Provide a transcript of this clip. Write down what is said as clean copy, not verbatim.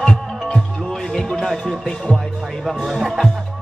รู้อย่างงี้กูน่าชื่อติ๊กควายไทยบ้างเลย